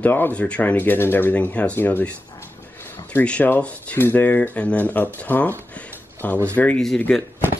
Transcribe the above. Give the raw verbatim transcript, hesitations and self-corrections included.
Dogs are trying to get into everything. It has, you know, these three shelves, two there, and then up top. Uh, was very easy to get put